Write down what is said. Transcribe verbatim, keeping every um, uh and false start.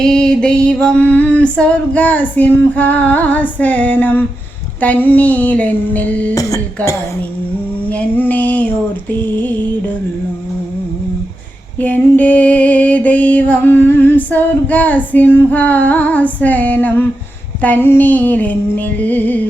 ദൈവം സ്വർഗസിംഹാസനം തന്നിലെന്നിൽ കനിഞ്ഞെന്നെ ഓർത്തിടുന്നു. എന്റെ ദൈവം സ്വർഗസിംഹാസനം തന്നിലെന്നിൽ.